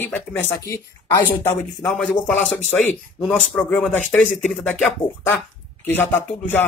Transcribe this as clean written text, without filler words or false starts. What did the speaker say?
Vai começar aqui às oitavas de final, mas eu vou falar sobre isso aí no nosso programa das 3h30 daqui a pouco, tá? Que já tá tudo já.